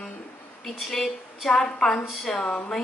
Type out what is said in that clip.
पिछले 4-5 महीने।